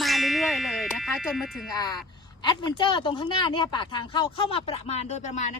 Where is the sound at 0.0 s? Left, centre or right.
Centre.